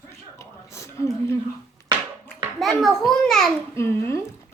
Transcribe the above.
Med hunden. Mm.